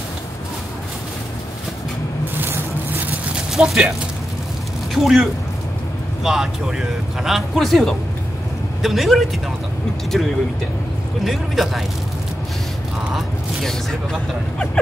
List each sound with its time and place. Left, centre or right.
2.3 s vehicle: right
3.5 s speech: centre
4.9 s speech: centre
13.1 s a sound: centre